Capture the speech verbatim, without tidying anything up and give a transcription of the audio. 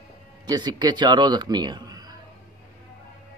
ये सिक्के चारों ज़ख्मी हैं।